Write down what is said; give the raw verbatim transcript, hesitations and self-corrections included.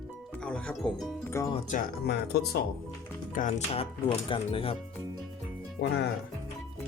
เอาละครับผมก็จะมาทดสอบการชาร์จรวมกันนะครับ ว่า